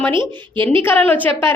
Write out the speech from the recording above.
ఎన్నికలలో చెప్పారు.